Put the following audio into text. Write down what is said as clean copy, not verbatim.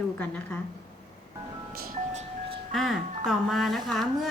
ดูกันนะคะ ต่อมานะคะเมื่อ